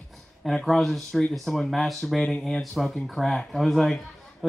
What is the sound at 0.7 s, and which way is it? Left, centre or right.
A man's voice, centre.